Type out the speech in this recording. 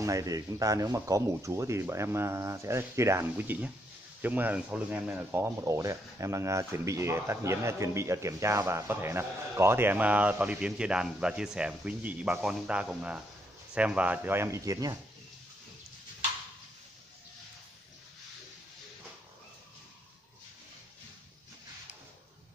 Này thì chúng ta nếu mà có mủ chúa thì bọn em sẽ chia đàn quý chị nhé. Trước đằng sau lưng em này là có một ổ đây, em đang chuẩn bị tác chiến, chuẩn bị kiểm tra và có thể là có thì em Tony Tiến chia đàn và chia sẻ với quý chị bà con chúng ta cùng xem và cho em ý kiến nhé.